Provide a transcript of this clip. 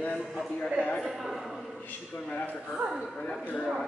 Then I'll be right back. You should be going right after her, right after.